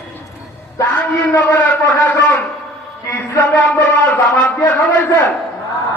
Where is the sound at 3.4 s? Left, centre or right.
Left.